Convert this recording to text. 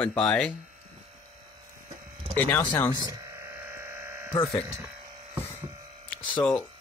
Went by. It now sounds perfect. So